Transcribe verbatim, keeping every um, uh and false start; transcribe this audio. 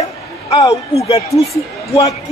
au ugatuzi wa.